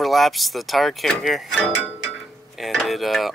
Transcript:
Overlaps the tire carrier and it